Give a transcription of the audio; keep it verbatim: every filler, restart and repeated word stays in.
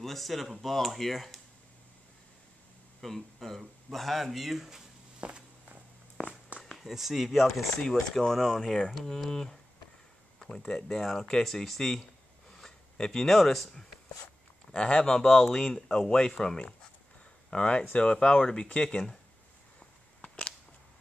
Let's set up a ball here from uh, behind view and see if y'all can see what's going on here. Hmm. Point that down. Okay, so you see, if you notice, I have my ball leaned away from me. Alright, so if I were to be kicking,